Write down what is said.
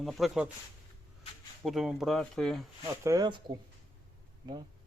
Наприклад, будемо брати АТФ-ку. Да?